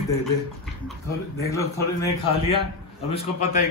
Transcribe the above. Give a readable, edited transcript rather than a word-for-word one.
दे दे। थोड़ी देख लो, थोड़ी नहीं खा लिया, अब इसको पता है।